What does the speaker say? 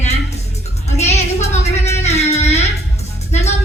นะ โอเค ทุกคนมองไปข้างหน้านะ ณนนท์